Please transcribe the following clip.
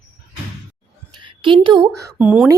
কিন্তু মনে।